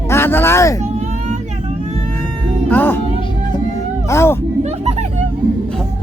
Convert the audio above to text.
อ่านอะไร เอา เอา